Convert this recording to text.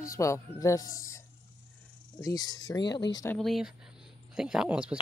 Well, these three at least, I believe. I think that one was supposed